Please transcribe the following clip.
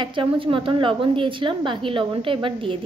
1 চামচ মতন লবণ দিয়েছিলাম, বাকি লবণটা এবার দিয়ে দিই।